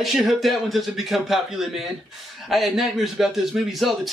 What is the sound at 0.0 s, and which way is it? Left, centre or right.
A man's voice, centre.